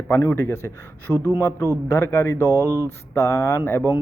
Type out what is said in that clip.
পানি উঠে গেছে। শুধুমাত্র উদ্ধারকারী দল স্থান এবং।